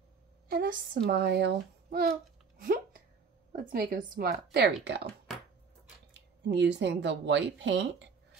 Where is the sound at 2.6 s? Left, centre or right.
Right.